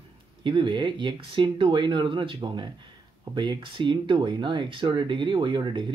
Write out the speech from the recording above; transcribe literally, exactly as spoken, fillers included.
இதுவே X into ஒய்னு வருதுன்னு வச்சுக்கோங்க. அப்போ எக்ஸ் இன்ட்டு ஒய்னா எக்ஸோட டிகிரி ஒய்யோட டிகிரி.